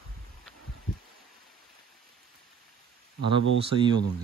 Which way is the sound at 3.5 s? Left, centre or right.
Centre.